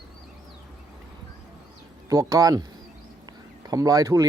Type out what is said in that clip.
ตัวการทำลายทุเรียน